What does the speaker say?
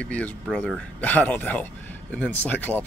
Maybe his brother. I don't know. And then Cyclops.